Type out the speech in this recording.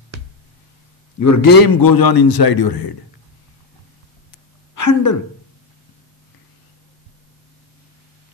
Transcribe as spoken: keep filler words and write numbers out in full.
Your game goes on inside your head. Handle.